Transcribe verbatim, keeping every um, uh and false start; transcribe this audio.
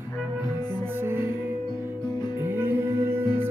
I can say it is.